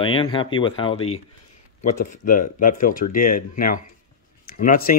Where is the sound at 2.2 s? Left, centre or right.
Left.